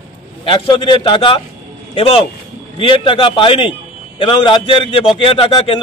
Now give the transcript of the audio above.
100 দিনের টাকা এবং গৃহের টাকা পায়নি এবং রাজ্যের যে বকেয়া টাকা কেন্দ্র।